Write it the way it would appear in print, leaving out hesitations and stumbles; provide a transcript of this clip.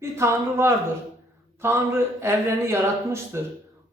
Bir Tanrı vardır. Tanrı evreni yaratmıştır.